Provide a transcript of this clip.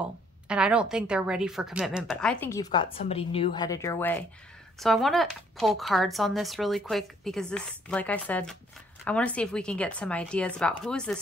And I don't think they're ready for commitment, but I think you've got somebody new headed your way. So I want to pull cards on this really quick because this, like I said, I want to see if we can get some ideas about who is this.